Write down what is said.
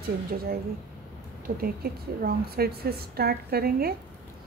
Change हो जाएगी। तो देखिए रॉन्ग साइड से स्टार्ट करेंगे।